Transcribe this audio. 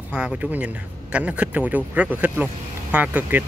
Hoa của chú mình nhìn nè, cánh nó khích luôn cô chú, rất là khích luôn. Hoa cực kỳ.